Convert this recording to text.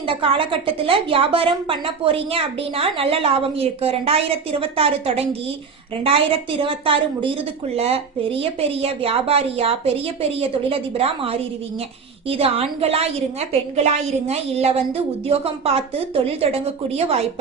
இந்த காலகட்டத்தில் வியாபாரம் பண்ண போறீங்க அப்படின்னா நல்ல லாபம் இருக்கு. 2026 தொடங்கி 2026 முடிகிறதுக்குள்ள பெரிய பெரிய வியாபாரியா, பெரிய பெரிய தொழிலதிபரா மாறிடுவீங்க. இது ஆண்களா இருங்க, பெண்களா இருங்க, இல்லை வந்து உத்தியோகம் பார்த்து தொழில் தொடங்கக்கூடிய வாய்ப்பு.